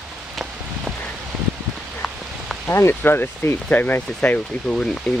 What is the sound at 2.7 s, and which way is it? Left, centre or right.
Speech, left.